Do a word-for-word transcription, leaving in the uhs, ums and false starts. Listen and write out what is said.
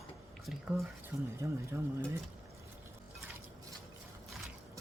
그리고 조물조물조물.